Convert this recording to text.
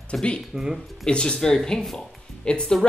to beat. It's just very painful. It's the